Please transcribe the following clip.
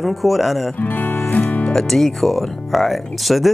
chord and a D chord. Alright, so this